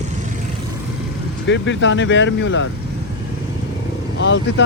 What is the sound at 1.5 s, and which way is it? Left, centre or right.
Speech, left.